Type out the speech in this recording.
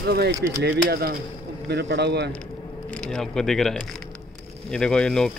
तो मैं एक पीस ले भी जाता हूँ, मेरे पड़ा हुआ है। ये आपको दिख रहा है, ये देखो ये